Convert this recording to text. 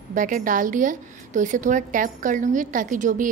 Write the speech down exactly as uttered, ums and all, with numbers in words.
Batter डाल दिया है तो इसे थोड़ा टैप कर लूँगी ताकि जो भी।